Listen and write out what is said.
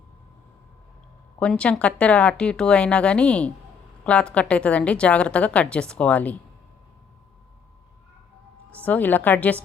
కొంచెం కత్తెర అటు ఇటు అయినా కానీ క్లాత్ కట్ అవుతుందండి, జాగ్రత్తగా కట్ చేసుకోవాలి. సో ఇలా కట్.